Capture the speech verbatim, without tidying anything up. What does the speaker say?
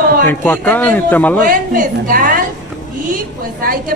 En Coacán y Temalaca. Buen mezcal y pues hay que